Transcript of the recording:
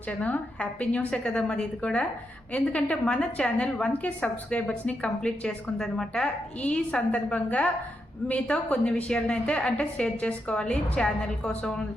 వచ్చాను. హ్యాపీ న్యూసే కదా మరి ఇది కూడా. ఎందుకంటే మన ఛానల్ 1K సబ్స్క్రైబర్స్ని complete చేసుకుందనమాట. ఈ సందర్భంగా మీతో కొన్ని విషయాలను అయితే అంటే షేర్ చేసుకోవాలి ఛానల్ కోసం.